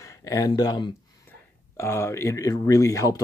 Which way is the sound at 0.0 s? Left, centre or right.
Centre.